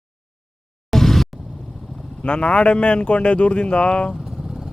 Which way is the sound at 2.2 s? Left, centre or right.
Left.